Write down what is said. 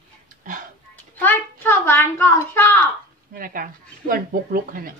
ถ้าชอบหวานก็ชอบ นี่นะจ๊ะ อ้วนปุ๊กลุกค่ะเนี่ย